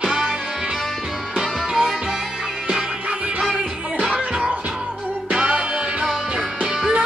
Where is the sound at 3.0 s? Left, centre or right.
Right.